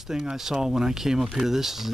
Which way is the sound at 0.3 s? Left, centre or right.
Centre.